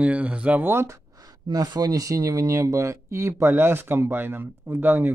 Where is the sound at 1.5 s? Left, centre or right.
Right.